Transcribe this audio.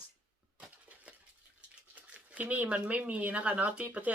ที่นี่มันไม่มีนะคะเนาะที่ประเทศ